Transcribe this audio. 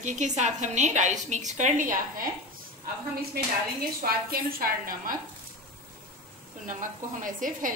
के साथ हमने राइस मिक्स कर लिया है। अब हम इसमें डालेंगे स्वाद के अनुसार नमक। तो नमक को हम ऐसे फैला।